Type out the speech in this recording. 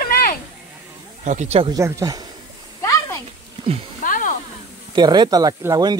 Carmen. Aquí, chaco, chaco, chaco. Carmen, vamos. Te reta la Wendy.